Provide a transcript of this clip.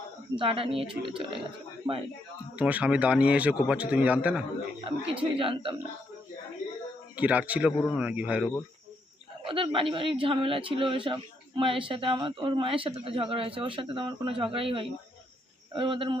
দাঁড়া নিয়ে ছুটে চলে গেছে বাইরে। তোমার স্বামী দা নিয়ে এসে কোপাচ্ছে, তুমি জানতে না? আমি কিছুই জানতাম না। কি রাগ ছিল পুরনো নাকি ভাইয়ের ওপর? ওদের পারিবারিক ঝামেলা ছিল এসব। মায়ের সাথে আমার, ওর মায়ের সাথে তো ঝগড়া হয়েছে, ওর সাথে তো আমার কোনো ঝগড়াই হয়নি। ওদের।